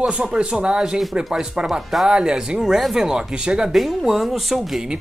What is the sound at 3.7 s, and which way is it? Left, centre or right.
Speech, centre.